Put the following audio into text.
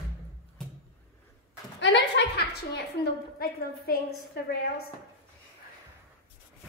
I'm gonna try catching it from the things, the rails.